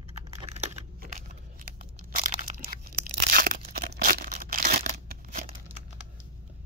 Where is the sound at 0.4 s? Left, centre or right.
Right.